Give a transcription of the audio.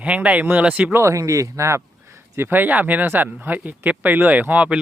แฮ่งได้มื้อละ 10 โลแฮ่งดีนะครับ สิพยายามเฮ็ดจั่งซั้น เก็บไปเรื่อย ห่อไป